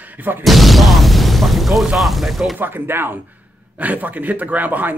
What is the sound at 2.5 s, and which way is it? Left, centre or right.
Speech, right.